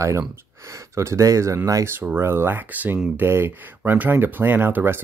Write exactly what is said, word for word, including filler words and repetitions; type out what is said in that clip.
Items. So today is a nice, relaxing day where I'm trying to plan out the rest